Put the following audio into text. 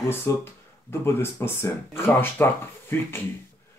Гласът да бъде спасен. Хаштаг Фики.